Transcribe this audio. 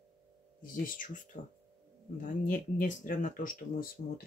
И здесь чувства. Да, несмотря на то, что мы смотрим.